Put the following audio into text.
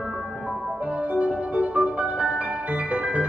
(no speech)